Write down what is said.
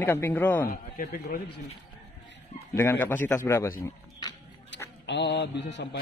Ini camping ground. Camping groundnya di sini. Dengan kapasitas berapa sih? Bisa sampai.